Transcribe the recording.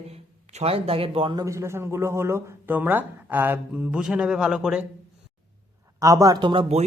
ছয়ের দাগের বর্ণ বিশ্লেষণগুলো হলো, তোমরা বুঝে নেবে ভালো করে। আবার তোমরা বই।